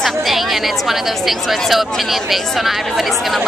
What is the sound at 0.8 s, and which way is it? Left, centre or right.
Speech, centre.